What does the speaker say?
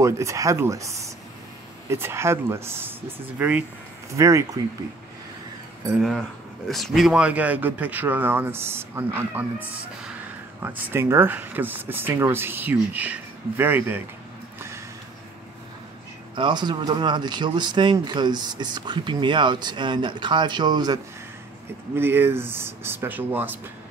It's headless. It's headless. This is very, very creepy. And I just really want to get a good picture on its stinger, because its stinger was huge, very big. I also don't know how to kill this thing because it's creeping me out, and it kind of shows that it really is a special wasp.